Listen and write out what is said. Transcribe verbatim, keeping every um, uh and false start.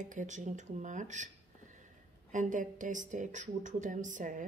Packaging too much and that they stay true to themselves.